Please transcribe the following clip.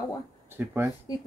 Agua. Sí, pues. Y